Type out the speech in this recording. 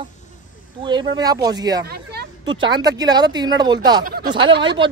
तू 1 मिनट में यहाँ पहुंच गया, तू चांद तक की लगा था 3 मिनट बोलता, तू साले वहीं पहुंच।